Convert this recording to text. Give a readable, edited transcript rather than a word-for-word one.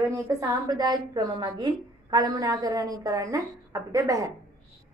දෙවෙනි එක සාම්ප්‍රදායික ක්‍රම මගින් කළමනාකරණය කරන්න අපිට බැහැ.